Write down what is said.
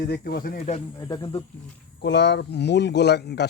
দেখতে পাচ্ছেন, এটা কিন্তু কলার মূল গোলা গাছ।